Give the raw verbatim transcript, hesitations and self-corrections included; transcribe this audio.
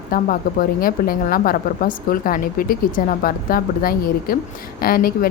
தான் பார்க்க போகிறீங்க. பிள்ளைங்கள்லாம் பரபரப்பாக ஸ்கூலுக்கு அனுப்பிட்டு கிச்சனை பார்த்தா அப்படி தான் இருக்குது. இன்றைக்கி.